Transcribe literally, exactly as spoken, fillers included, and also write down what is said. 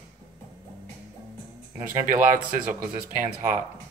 And there's gonna be a loud sizzle 'cause this pan's hot.